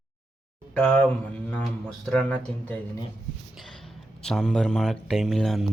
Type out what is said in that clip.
ಊಟ, ಅನ್ನ, ಮೊಸರನ್ನ ತಿಂತಾಯಿದ್ದೀನಿ. ಸಾಂಬಾರು ಮಾಡೋಕ್ಕೆ ಟೈಮಿಲ್ಲ.